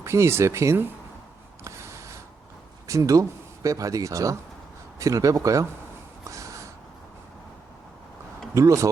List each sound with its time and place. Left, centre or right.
0.0 s speech: right
1.6 s a sound: right
2.8 s speech: right
6.3 s snort: right
8.5 s speech: right